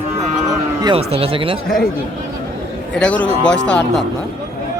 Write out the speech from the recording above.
কি অবস্থা বেচা কিনা? এটা গরু বয়স তো 8 দাঁত না?